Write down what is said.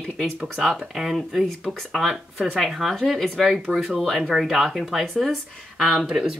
Pick these books up, and these books aren't for the faint-hearted. It's very brutal and very dark in places, but it was